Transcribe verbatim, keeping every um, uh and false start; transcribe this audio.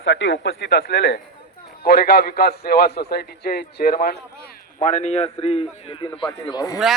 साठी उपस्थित असलेले कोरेगाव विकास सेवा सोसायटीचे चेअरमन माननीय श्री नितीन पाटील भाऊ.